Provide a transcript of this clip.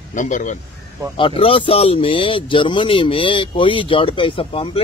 Number 1। 18 साल में Germany में कोई झाड़ पे ऐसा पाम्पलेट।